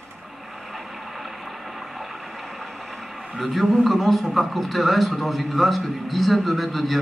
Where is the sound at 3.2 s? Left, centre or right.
Centre.